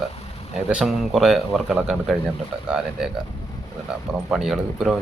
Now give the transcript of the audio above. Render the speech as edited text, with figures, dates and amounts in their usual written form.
ഏകദേശം കുറേ വർക്കുകളൊക്കെ കഴിഞ്ഞിട്ടുണ്ട് കേട്ടോ കാലിന്റെയൊക്കെ. ഇതുണ്ട്. അപ്പുറം പണികൾ.